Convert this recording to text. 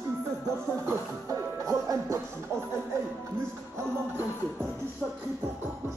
Safe Bordstein fressen. Roll ein Päckchen aus L.A., nicht Holland-Grenze. Türkischer Kripo, guck mich.